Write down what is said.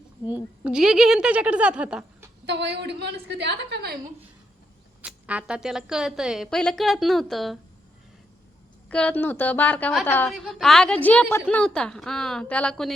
जे घेईन त्याच्याकडे जात होता. तेव्हा एवढी माणूस कधी, आता का नाही मग? आता त्याला कळतंय, पहिलं कळत नव्हतं, कळत नव्हतं, बारका होता. कोणी पप्पा अगं झेपत नव्हता. हा, त्याला कोणी.